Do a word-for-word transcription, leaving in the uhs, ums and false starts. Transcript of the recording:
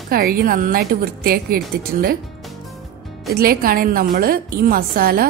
കഴുകി നന്നായിട്ട് വൃത്തിയാക്കി എടുത്തിട്ടുണ്ട്. ഇതിലേക്കാണ് നമ്മൾ ഈ മസാല.